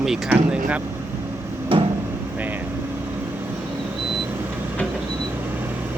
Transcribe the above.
อีกคันหนึ่งครับ แหม